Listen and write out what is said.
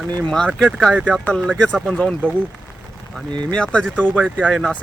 आणि मार्केट काय आहे ते आता लगेच आपण जाऊन बघू. आणि मी आता जिथं उभा आहे ते आहे नाशिक.